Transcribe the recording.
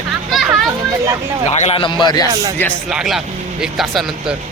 लागला number. Yes, लागला एक तासानंतर.